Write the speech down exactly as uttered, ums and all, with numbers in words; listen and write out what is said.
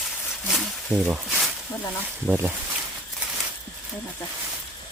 นี่บ่ เบิดแล้วเนาะ เบิดเลย เบิดแล้วจ้ะ